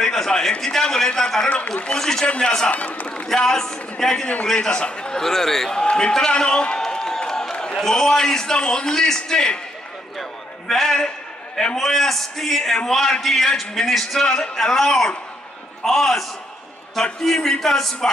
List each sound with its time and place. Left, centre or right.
0.0 s a sound: centre
0.6 s a man's voice: centre
2.2 s a man's voice: left
2.7 s a man's voice: left
3.3 s a man's voice: centre
4.2 s a man's voice: left
4.6 s a man's voice: left
5.2 s a man's voice: centre
5.8 s a man's voice: left
6.8 s a sound: centre
7.8 s a man's voice: centre
10.7 s a man's voice: centre
14.2 s a man's voice: centre